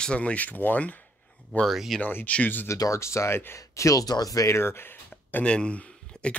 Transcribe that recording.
Unleashed 1, where, you know, he chooses the dark side, kills Darth Vader, and then it